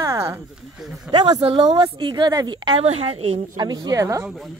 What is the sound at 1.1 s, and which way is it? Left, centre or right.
A woman's voice, right.